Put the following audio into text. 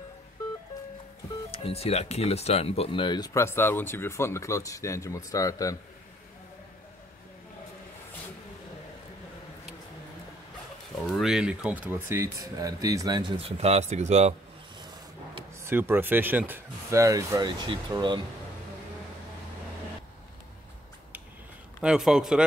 You can see that keyless starting button there. You just press that once you have your foot in the clutch, the engine will start then. So really comfortable seat, and diesel engine's fantastic as well. Super efficient, very, very cheap to run. Now folks, so there.